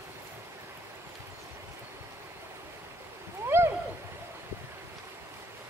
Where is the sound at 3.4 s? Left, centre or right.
Right.